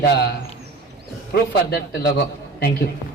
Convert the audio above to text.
The proof for that logo. Thank you.